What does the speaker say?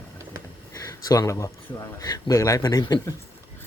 ส่วงแล้วบ่ ส่วงแล้ว เบิกหลายปานใดมื้อนี้